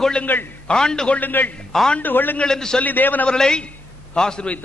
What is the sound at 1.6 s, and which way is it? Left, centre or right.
Speech, centre.